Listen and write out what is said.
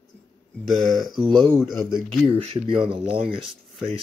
The load of the gear should be on the longest face.